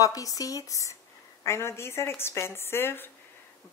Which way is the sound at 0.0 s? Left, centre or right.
Left.